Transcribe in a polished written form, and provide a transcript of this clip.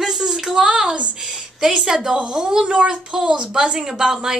Mrs. Claus. They said the whole North Pole's buzzing about my